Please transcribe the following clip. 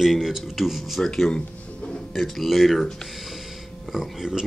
Clean it, to vacuum it later. Oh, here goes.